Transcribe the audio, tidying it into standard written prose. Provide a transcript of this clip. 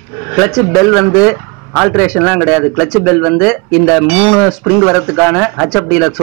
Clutch bell வந்து ஆல்ட்ரேஷன்லாம் கிடையாது. Clutch bell வந்து இந்த 3 ஸ்ப்ரிங் வரதுக்கான HF deluxe.